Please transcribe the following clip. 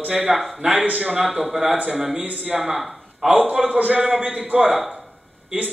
Čega najviše u NATO operacijama i misijama, a ukoliko želimo biti korak.